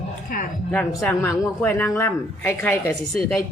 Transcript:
ค่ะ ร่างสร้างมางัวควายนางล่ำไอ้ไข่ก็สิซื้อไก่